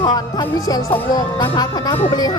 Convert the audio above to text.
รท่านวิเชียรสมวงศ์นะคะ คณะผู้บริหาร